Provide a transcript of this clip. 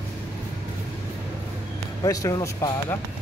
Questo è uno spada.